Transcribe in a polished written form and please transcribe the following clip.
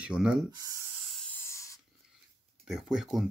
Adicional. Después.